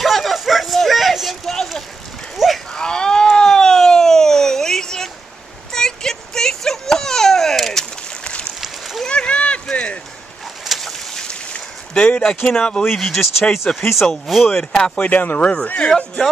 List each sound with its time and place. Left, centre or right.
0.0 s a sound: centre
2.3 s cattle: centre
2.7 s a sound: centre
8.2 s a sound: centre
8.5 s a sound: centre
9.0 s rowboat: left
10.6 s boat: centre
10.9 s boat: centre
12.4 s speech: centre
14.6 s speech: centre
15.0 s speech: left
15.4 s speech: left